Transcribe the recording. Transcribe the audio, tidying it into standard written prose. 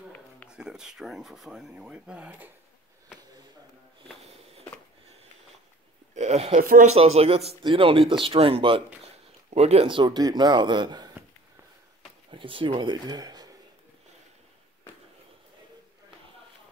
See that string for finding your way back. Yeah, at first I was like, you don't need the string, but we're getting so deep now that I can see why they did it.